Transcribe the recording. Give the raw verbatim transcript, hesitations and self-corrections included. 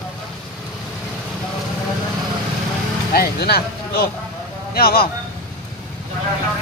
Eh, Zuna, tuh. Ini ngomong.